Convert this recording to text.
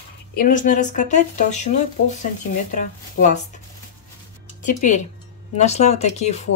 И нужно раскатать толщиной пол сантиметра пласт. Теперь нашла вот такие формы.